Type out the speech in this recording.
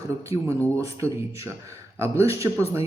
Років минулого сторіччя, а ближче познайомитися.